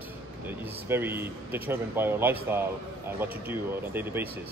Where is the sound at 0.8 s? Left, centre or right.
Centre.